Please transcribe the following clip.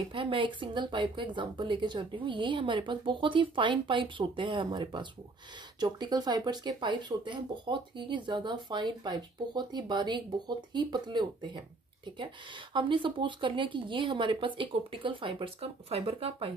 है। मैं एक सिंगल पाइप का एग्जांपल लेके चल रही हूँ। ये हमारे पास बहुत ही फाइन पाइप्स होते हैं। हमारे पास वो जो ऑप्टिकल फाइबर्स के पाइप्स होते हैं बहुत ही ज़्यादा फाइन पाइप्स, बहुत ही बारीक, बहुत ही पतले होते हैं। ठीक है, हमने सपोज कर लिया कि ये हमारे पास एक ऑप्टिकल फाइबर का पाइप।